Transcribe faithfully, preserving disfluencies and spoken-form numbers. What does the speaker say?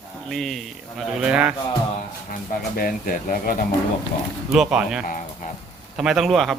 นี่มาดูเลยนะ ก็หั่นปลากระเบนเสร็จแล้วก็ต้องมาลวกก่อน ลวกก่อนเนี่ย คาวครับ ทำไมต้องลวกครับ?